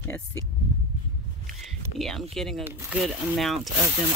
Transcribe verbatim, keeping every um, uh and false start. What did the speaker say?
Let's see. Yeah, I'm getting a good amount of them.